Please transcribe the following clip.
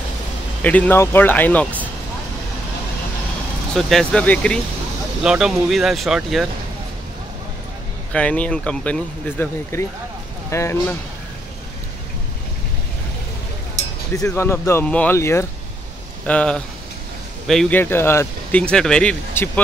It is now called Inox. So that's the bakery. Lot of movies are shot here. Kayani and Company. This is the bakery, and this is one of the mall here, where you get things at very cheaper.